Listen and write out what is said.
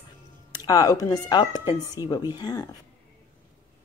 Open this up and see what we have.